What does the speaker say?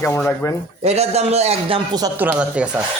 কেমন রাখবেন? এটার দাম একদম 75,000 টাকা স্যার।